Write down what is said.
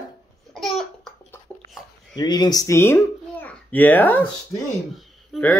You're eating steam? Yeah. Yeah? Steam. Very.